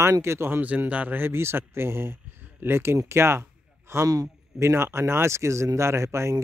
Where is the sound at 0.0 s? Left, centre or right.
Right.